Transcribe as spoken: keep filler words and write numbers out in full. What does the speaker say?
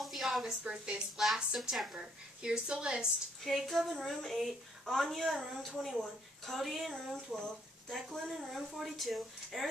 The August birthdays last September. Here's the list. Jacob in room eight, Anya in room twenty-one, Cody in room twelve, Declan in room forty-two, Eric.